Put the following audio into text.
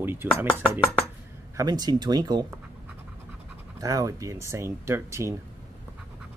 42. I'm excited. Haven't seen Twinkle. That would be insane. 13.